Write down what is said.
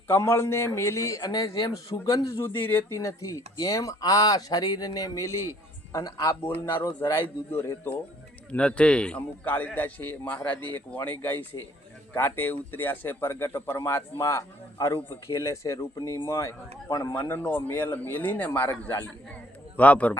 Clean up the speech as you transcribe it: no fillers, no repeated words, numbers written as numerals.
કમળને મેલી અને જેમ સુગંધ જુદી રહેતી નથી, એમ આ શરીરને મેલી અને આ બોલનારો જરાય જુદો રહેતો નથી. અમુક કાલિદાસે મહારાજે એક વાણી ગાઈ છે, ઘાટે ઉતર્યા છે પ્રગટ પરમાત્મા, અરૂપ ખેલે છે રૂપની મય, પણ મનનો મેલ મેલીને માર્ગ ચાલીએ. વાહ.